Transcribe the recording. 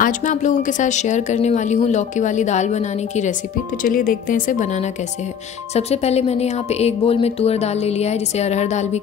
आज मैं आप लोगों के साथ शेयर करने वाली हूँ लौकी वाली दाल बनाने की रेसिपी। तो चलिए देखते हैं इसे बनाना कैसे है। सबसे पहले मैंने यहाँ पे एक बोल में तुअर दाल ले लिया है, जिसे अरहर दाल भी